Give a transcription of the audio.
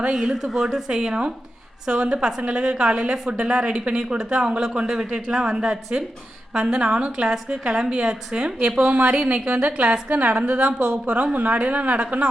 இழுத்து போட்டு செய்யணும். ஸோ வந்து பசங்களுக்கு காலையில் ஃபுட்டெல்லாம் ரெடி பண்ணி கொடுத்து அவங்கள கொண்டு விட்டுட்டுலாம் வந்தாச்சு. வந்து நானும் கிளாஸ்க்கு கிளம்பியாச்சு. எப்போவும் மாதிரி இன்றைக்கி வந்து கிளாஸ்க்கு நடந்து தான் போக போகிறோம். முன்னாடியெல்லாம் நடக்கணும்.